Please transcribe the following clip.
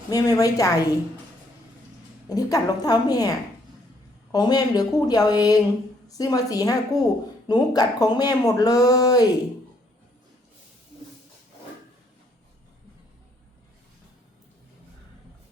แม่ไม่ไว้ใจ อันนี้กัดรองเท้าแม่ ของแม่เหลือคู่เดียวเอง ซื้อมาสี่ห้าคู่ หนูกัดของแม่หมดเลย